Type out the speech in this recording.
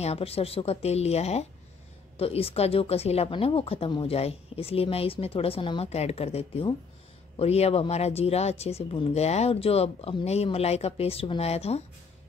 यहाँ पर सरसों का तेल लिया है, तो इसका जो कसेलापन है वो ख़त्म हो जाए, इसलिए मैं इसमें थोड़ा सा नमक ऐड कर देती हूँ। और ये अब हमारा जीरा अच्छे से भुन गया है। और जो अब हमने ये मलाई का पेस्ट बनाया था।